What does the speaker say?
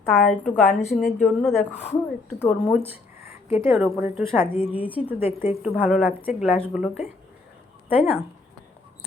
তার একটু গার্নিশিংয়ের জন্য দেখো একটু তরমুজ কেটে ওর ওপরে একটু সাজিয়ে দিয়েছি, তো দেখতে একটু ভালো লাগছে গ্লাসগুলোকে, তাই না?